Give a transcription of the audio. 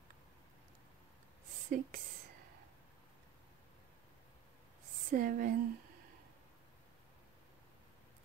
6, 7.